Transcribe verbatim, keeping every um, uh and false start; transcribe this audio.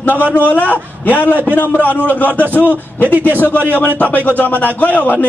नगर्नुहोला। यहाँलाई विनम्र अनुरोध गर्दछु, यदि त्यसो गरियो भने तपाईँको जमाना गयो भन्ने।